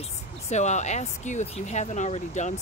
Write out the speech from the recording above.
So I'll ask you, if you haven't already done